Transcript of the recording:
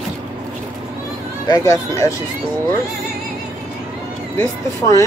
That I got from Etsy stores. This the front.